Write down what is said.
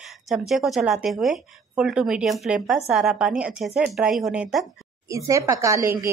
चमचे को चलाते हुए full to medium flame पर सारा पानी अच्छे से ड्राई होने तक इसे पका लेंगे।